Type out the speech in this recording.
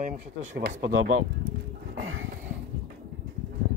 I mu się też chyba spodobał.